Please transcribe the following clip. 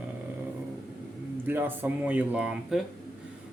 Для самої лампи.